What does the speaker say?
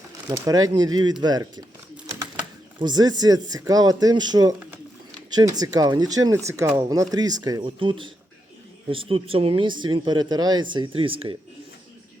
На передній лівій дверки. Позиція цікава тим, що чим цікава? Нічим не цікава, вона тріскає. Отут, ось тут в цьому місці він перетирається і тріскає.